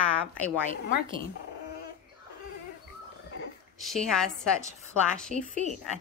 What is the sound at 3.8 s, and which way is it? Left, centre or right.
Speech, centre.